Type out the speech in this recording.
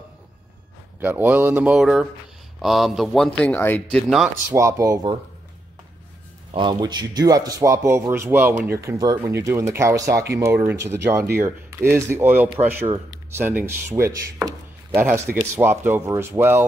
Got oil in the motor. The one thing I did not swap over, which you do have to swap over as well when you're doing the Kawasaki motor into the John Deere, is the oil pressure sending switch. That has to get swapped over as well.